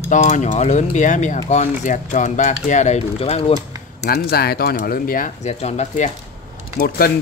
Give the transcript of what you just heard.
To nhỏ lớn bé mẹ con, dẹt tròn ba khe đầy đủ cho bác luôn. Ngắn dài to nhỏ lớn bé, dẹt tròn ba khe. 1 cân.